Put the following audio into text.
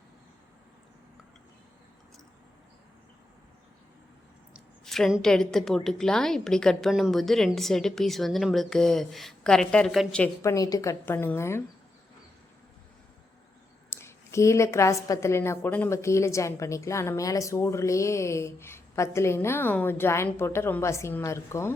Front எடுத்து போட்டுக்கலாம். இப்படி கட் பண்ணும்போது ரெண்டு சைடு பீஸ் வந்து நம்மளுக்கு கரெக்டாக இருக்கான்னு செக் பண்ணிவிட்டு கட் பண்ணுங்கள். கீழே கிராஸ் பத்தலைன்னா கூட நம்ம கீழே ஜாயின் பண்ணிக்கலாம். ஆனால் மேலே சோல்டர்லேயே பத்தலைன்னா ஜாயின் போட்டால் ரொம்ப அசிங்கமாக இருக்கும்.